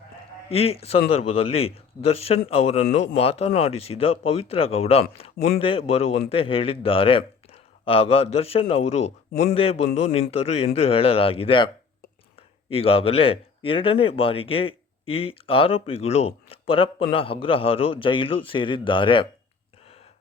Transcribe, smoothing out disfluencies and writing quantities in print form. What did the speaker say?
ಈ ಸಂದರ್ಭದಲ್ಲಿ ದರ್ಶನ್ ಅವರನ್ನು ಮಾತನಾಡಿಸಿದ ಪವಿತ್ರ ಗೌಡ ಮುಂದೆ ಬರುವಂತೆ ಹೇಳಿದ್ದಾರೆ. ಆಗ ದರ್ಶನ್ ಅವರು ಮುಂದೆ ಬಂದು ನಿಂತರು ಎಂದು ಹೇಳಲಾಗಿದೆ. ಈಗಾಗಲೇ ಎರಡನೇ ಬಾರಿಗೆ ಈ ಆರೋಪಿಗಳು ಪರಪ್ಪನ ಅಗ್ರಹಾರ ಜೈಲು ಸೇರಿದ್ದಾರೆ.